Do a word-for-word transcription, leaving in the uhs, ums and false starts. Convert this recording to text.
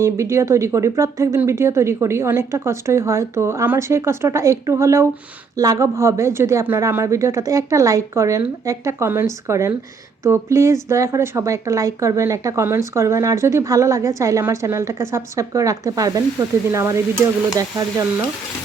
Video তৈরি করি, প্রত্যেকদিন ভিডিও তৈরি করি, অনেকটা কষ্টই হয়। তো আমার সেই কষ্টটা একটু হলেও লাঘব হবে যদি আপনারা আমার ভিডিওটাতে একটা লাইক করেন, একটা কমেন্টস করেন। তো প্লিজ দয়া করে সবাই একটা লাইক করবেন, একটা কমেন্টস করবেন। আর যদি ভালো লাগে চাইলে আমার চ্যানেলটাকে সাবস্ক্রাইব করে রাখতে পারবেন প্রতিদিন আমার এই ভিডিওগুলো দেখার জন্য।